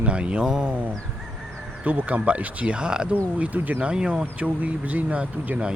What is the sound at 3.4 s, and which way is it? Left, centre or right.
Speech, right.